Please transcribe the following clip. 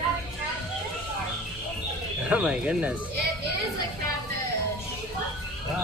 Oh my goodness. It is a catfish.